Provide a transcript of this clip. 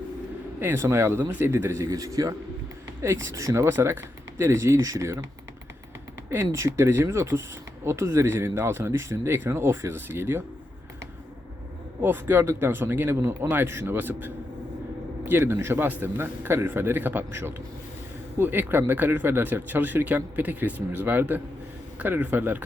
En son ayarladığımız 50 derece gözüküyor. Eksi tuşuna basarak dereceyi düşürüyorum. En düşük derecemiz 30. 30 derecenin de altına düştüğünde ekrana off yazısı geliyor. Off gördükten sonra gene bunu onay tuşuna basıp geri dönüşe bastığımda kaloriferleri kapatmış oldum. Bu ekranda kaloriferler çalışırken petek resmimiz vardı. Kaloriferler